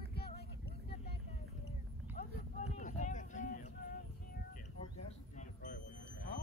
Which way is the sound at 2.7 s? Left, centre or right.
Left.